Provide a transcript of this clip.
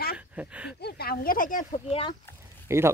Cứ trồng với thôi chứ thuộc gì đâu. Kỹ thuật.